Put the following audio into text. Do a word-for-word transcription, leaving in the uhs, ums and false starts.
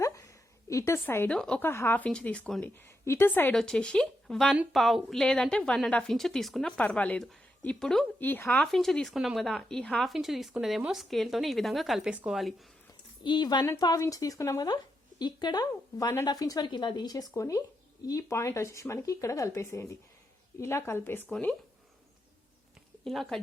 ఇటు సైడ్ ఒక half inch తీసుకోండి. ఇటు సైడ్ వచ్చేసి వన్ పావు లేదంటే one and half inch తీసుకున్నా పర్వాలేదు. ఇప్పుడు ఈ హాఫ్ ఇంచ్ తీసుకున్నాం కదా, ఈ హాఫ్ ఇంచ్ తీసుకున్నదేమో స్కేల్తోనే ఈ విధంగా కలిపేసుకోవాలి. ఈ one and పావు ఇంచ్ తీసుకున్నాం కదా, ఇక్కడ one and half inch వరకు ఇలా తీసేసుకొని ఈ పాయింట్ వచ్చేసి మనకి ఇక్కడ కలిపేసేయండి. ఇలా కలిపేసుకొని ఇలా కట్.